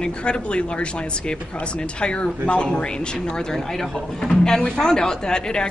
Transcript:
Incredibly large landscape across an entire mountain range in northern Idaho. And we found out that it